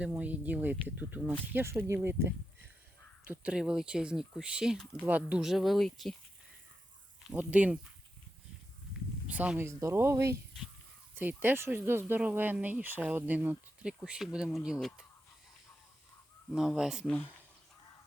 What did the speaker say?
Будемо її ділити. Тут у нас є що ділити. Тут три величезні кущі, два дуже великі. Один самий здоровий, цей теж щось доздоровенний, і ще один. От три кущі будемо ділити на весну.